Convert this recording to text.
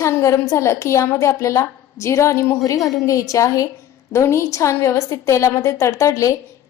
छान गरम झालं की यामध्ये आपल्याला जिरं आणि मोहरी घालून घ्यायची आहे. दोन्ही छान व्यवस्थित तेलामध्ये तडतडले.